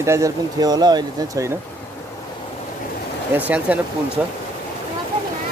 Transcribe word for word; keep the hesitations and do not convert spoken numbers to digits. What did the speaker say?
Sanitiser पनि थियो होला, अहिले चाहिँ छैन। यहाँ सानो सानो पुल छ।